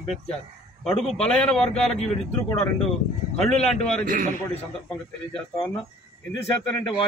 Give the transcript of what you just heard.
అంబేద్కర్ బడుగు బలహీన వర్గాలకి వీరిద్దరు కూడా రెండు కళ్ళు లాంటి వారని చెప్పని కూడా ఈ సందర్భంగా తెలియజేస్తా ఉన్నా. ఎందుచేతనంటే వారి